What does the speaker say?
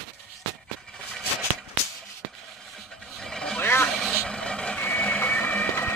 Clear.